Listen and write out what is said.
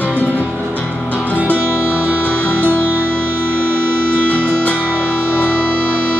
(no speech)